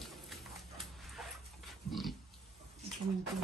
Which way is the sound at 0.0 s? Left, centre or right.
Centre.